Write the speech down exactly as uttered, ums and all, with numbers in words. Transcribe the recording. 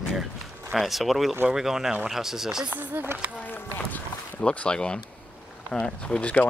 Here. All right, so what are we? Where are we going now? What house is this? This is the Victorian mansion. It looks like one. All right, so we just go.